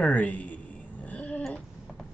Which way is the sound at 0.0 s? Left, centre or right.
Centre.